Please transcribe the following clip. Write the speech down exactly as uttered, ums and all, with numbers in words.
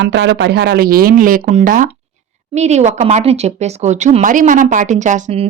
మంత్రాలు పరిహారాలు ఏం లేకుండా మీరు ఈ ఒక్క మాటని చెప్పేసుకోవచ్చు. మరి మనం పాటించాల్సింది.